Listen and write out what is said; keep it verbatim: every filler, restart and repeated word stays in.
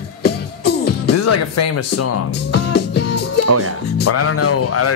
This is like a famous song. Oh, yeah. But I don't know. I don't.